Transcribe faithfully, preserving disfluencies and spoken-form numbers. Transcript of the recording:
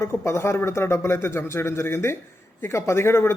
వరకు పదహారు విడతల డబ్బులు అయితే జమ చేయడం జరిగింది. ఇక పదిహేడు విడత.